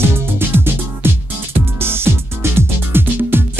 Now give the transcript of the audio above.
(no speech)